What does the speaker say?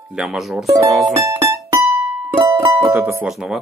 Ля мажор сразу. Вот это сложновато.